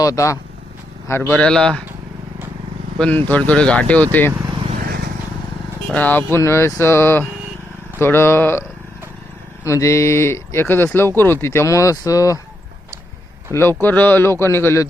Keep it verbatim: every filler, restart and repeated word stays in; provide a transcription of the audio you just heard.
होता हरभऱ्याला पण थोडे थोडे घाटे होते. पण आपण वेळेस अ, थोडं म्हणजे एकच लवकर होती, त्यामुळं असं लवकर लोक निघाले होते.